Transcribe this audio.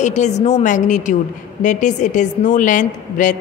It has no magnitude, that is, it has no length, breadth.